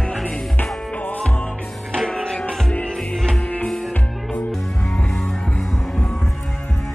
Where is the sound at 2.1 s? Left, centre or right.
Centre.